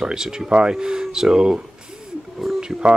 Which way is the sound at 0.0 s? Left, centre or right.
Centre.